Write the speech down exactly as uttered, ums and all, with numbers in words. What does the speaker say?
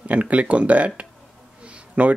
and click on that. Now it